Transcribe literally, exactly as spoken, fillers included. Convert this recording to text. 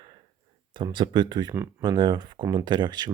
Там запитують мене в коментарях, чи